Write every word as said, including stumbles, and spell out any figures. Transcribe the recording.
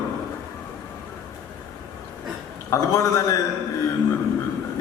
അതുപോലെ തന്നെ.